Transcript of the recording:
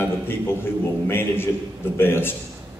The people who will manage it the best.